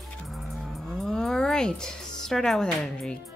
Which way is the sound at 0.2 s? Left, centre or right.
Centre.